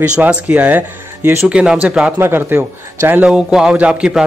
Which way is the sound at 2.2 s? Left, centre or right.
Right.